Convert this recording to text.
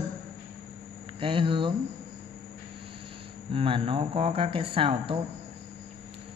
Cái hướng mà nó có các cái sao tốt.